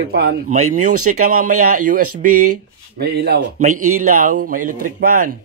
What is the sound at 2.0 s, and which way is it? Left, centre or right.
Speech, right.